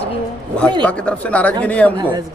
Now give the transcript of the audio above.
भाजपा की तरफ से नाराजगी नहीं है हमको।